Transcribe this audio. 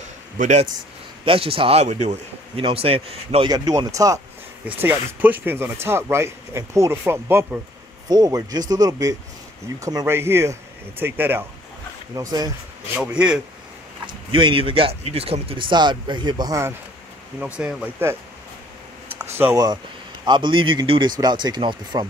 But that's just how I would do it. You know what I'm saying? And all you got to do on the top is take out these push pins on the top, right, and pull the front bumper forward just a little bit. And you come in right here and take that out. You know what I'm saying? And over here, you ain't even got, you just coming through the side right here behind, you know what I'm saying? Like that. So I believe you can do this without taking off the front.